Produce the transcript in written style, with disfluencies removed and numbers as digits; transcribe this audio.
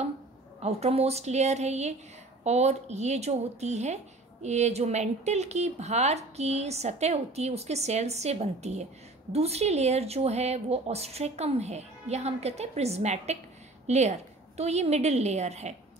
Outer most layer है ये, और ये जो होती है, ये जो मेंटल की बाहर की सतह होती है उसके सेल्स से बनती है। दूसरी लेयर जो है वो ऑस्ट्रेकम है, या हम कहते हैं प्रिज्मेटिक लेयर, तो ये मिडिल लेयर है।